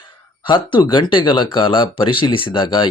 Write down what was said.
10 ಗಂಟೆಗಳ ಕಾಲ ಪರಿಶೀಲಿಸಿದಾಗ.